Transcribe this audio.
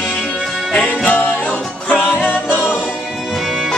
And I don't cry alone.